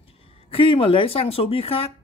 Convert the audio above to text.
Khi mà lấy sang số bi khác.